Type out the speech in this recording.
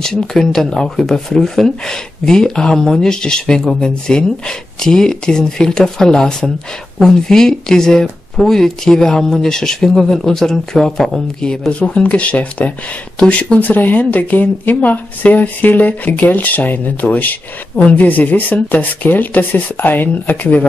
Menschen können dann auch überprüfen, wie harmonisch die Schwingungen sind, die diesen Filter verlassen und wie diese positive harmonische Schwingungen unseren Körper umgeben. Besuchen Geschäfte. Durch unsere Hände gehen immer sehr viele Geldscheine durch. Und wie Sie wissen, das Geld, das ist ein Äquivalent.